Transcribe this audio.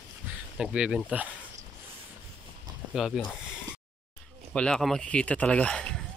Nagbebenta. Grabe oh. Wala kang makikita talaga.